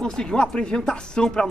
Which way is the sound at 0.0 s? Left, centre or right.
Centre.